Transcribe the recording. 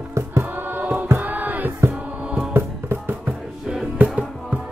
Oh my soul, I worship your